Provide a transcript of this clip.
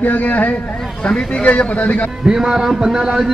किया गया है। समिति के ये पदाधिकारी भीमाराम पन्नालाल जी।